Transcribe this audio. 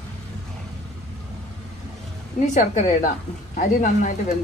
ഇനി ശർക്കര ഇടാം. അരി നന്നായിട്ട് വെന്ത്.